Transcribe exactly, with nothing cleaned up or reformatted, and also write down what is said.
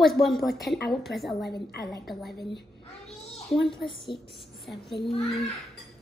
Was one plus ten, I will press eleven. I like eleven. One plus six, seven.